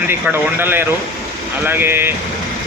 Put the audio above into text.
ఇక్కడ ఉండలేరు. అలాగే.